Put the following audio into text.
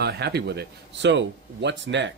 Happy with it. So what's next?